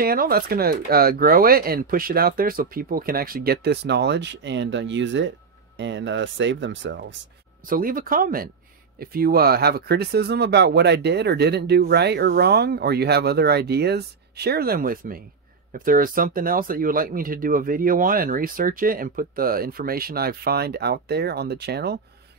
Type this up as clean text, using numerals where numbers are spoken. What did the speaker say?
Channel. That's going to grow it and push it out there so people can actually get this knowledge and use it and save themselves. So leave a comment. If you have a criticism about what I did or didn't do right or wrong, or you have other ideas, share them with me. If there is something else that you would like me to do a video on and research it and put the information I find out there on the channel,